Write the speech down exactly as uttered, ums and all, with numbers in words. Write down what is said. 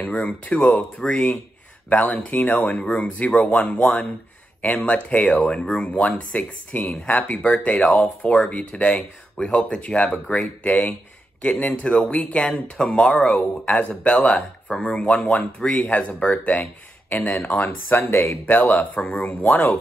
In room two oh three, Valentino in room zero one one, and Mateo in room one sixteen. Happy birthday to all four of you today. We hope that you have a great day. Getting into the weekend tomorrow, Isabella from room one one three has a birthday. And then on Sunday, Bella from room one oh